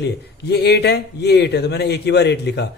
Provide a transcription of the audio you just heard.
ये 8 है, ये 8 है, तो मैंने एक ही बार 8 लिखा।